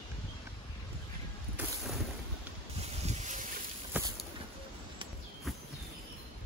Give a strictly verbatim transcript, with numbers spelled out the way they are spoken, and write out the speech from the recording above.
(no speech)